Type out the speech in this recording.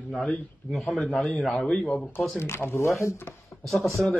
بن علي بن محمد بن علي العلوي وأبو القاسم عبد الواحد. وساق السند.